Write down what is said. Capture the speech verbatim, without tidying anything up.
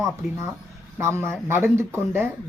அப்படின்னா நம்ம நடந்து கொண்ட.